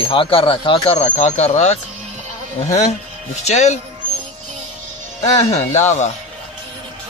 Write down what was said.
Հակառակ, հակառակ, հակառակ։ Ահա, մի քիչ էլ։ Ահա, լավ է։